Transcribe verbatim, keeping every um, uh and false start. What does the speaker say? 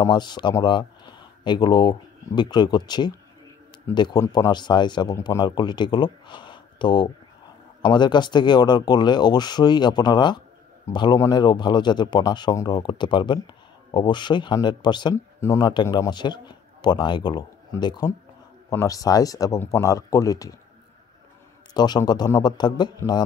মাছ আমরা এগুলো বিক্রয় করছি। দেখুন পোনার সাইজ এবং পোনার কোয়ালিটিগুলো। তো আমাদের কাছ থেকে অর্ডার করলে অবশ্যই আপনারা ভালো মানের ও ভালো জাতের পোনা সংগ্রহ করতে পারবেন। অবশ্যই হান্ড্রেড পারসেন্ট নোনা ট্যাংরা মাছের পোনা এগুলো। দেখুন পোনার সাইজ এবং পোনার কোয়ালিটি। তো অসংখ্য ধন্যবাদ থাকবে নয়ন।